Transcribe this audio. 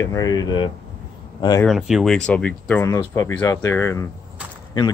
Getting ready to, here in a few weeks, I'll be throwing those puppies out there and in the